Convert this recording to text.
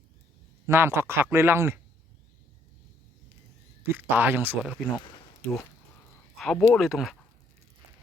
น้ำคักๆเลยลังนี่ ปิดตาอย่างสวยครับพี่น้องดู ขาวโบ๊ะเลยตรงนั้น